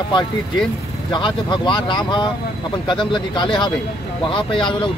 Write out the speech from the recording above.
Party जेन जहाँ से भगवान राम हा अपन कदम ला निकाले हवे, वहाँ पे आज ओला।